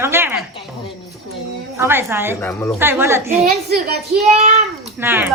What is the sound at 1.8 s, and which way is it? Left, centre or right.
Speech, centre.